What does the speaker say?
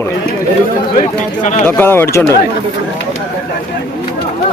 ഇതൊക്കെ അതാ മേടിച്ചോണ്ട് വരും.